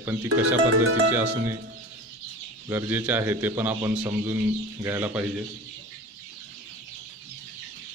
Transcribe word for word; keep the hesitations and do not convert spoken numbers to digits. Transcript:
पण ती कशा पद्धतीची असणे गरजेचे आहे ते पण आपण समजून घ्यायला पाहिजे.